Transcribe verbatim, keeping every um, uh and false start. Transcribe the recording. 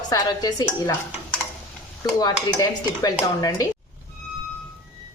ఒకసారి వచ్చేసి ఇలా two are three times తిప్పి వెళ్తూ ఉండండి.